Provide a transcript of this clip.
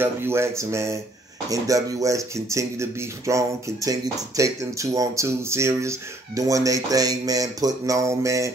NWX, man. NWX continue to be strong, continue to take them 2-on-2 serious, doing their thing, man, putting on, man.